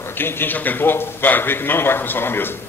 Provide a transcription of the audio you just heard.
Quem já tentou vai ver que não vai funcionar mesmo.